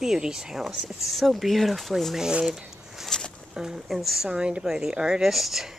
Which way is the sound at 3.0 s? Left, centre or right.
Centre.